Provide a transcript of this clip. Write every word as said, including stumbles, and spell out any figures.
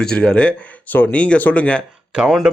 வச்சிருக்காரு. ஸோ நீங்கள் சொல்லுங்கள், கவுண்டம்.